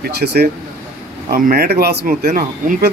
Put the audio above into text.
पीछे से mat glass में होते हैं ना, उन पे।